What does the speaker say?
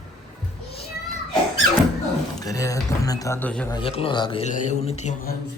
ઘરે તમને થતો છે કે એકલો લાગે, એટલે એવું નથી.